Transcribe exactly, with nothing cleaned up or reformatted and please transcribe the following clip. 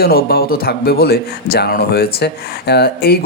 অব্যাহত থাকবে বলে জানানো হয়েছে। এই।